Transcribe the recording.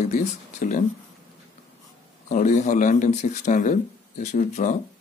Like this, children. Already you have learned in 6th standard. You should draw.